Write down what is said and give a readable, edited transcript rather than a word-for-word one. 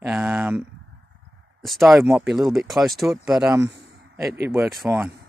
The stove might be a little bit close to it, but it works fine.